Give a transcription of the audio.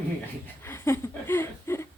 เหนื่อย